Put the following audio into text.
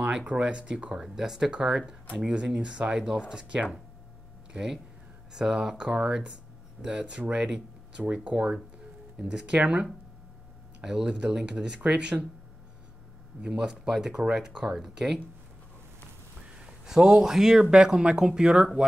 Micro SD card. That's the card I'm using inside of this camera. Okay, it's a card that's ready to record in this camera. I will leave the link in the description. You must buy the correct card, okay? So here back on my computer, what